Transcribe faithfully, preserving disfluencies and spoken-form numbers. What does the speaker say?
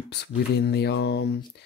Within the arm.